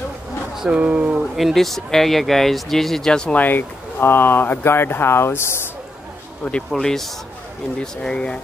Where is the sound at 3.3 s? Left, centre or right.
Left.